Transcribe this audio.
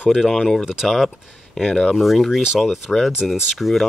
Put it on over the top and marine grease all the threads and then screw it